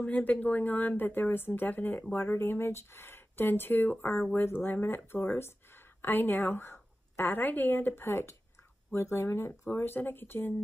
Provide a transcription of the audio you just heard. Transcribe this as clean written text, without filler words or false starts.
Had been going on, but there was some definite water damage done to our wood laminate floors. I know, bad idea to put wood laminate floors in a kitchen.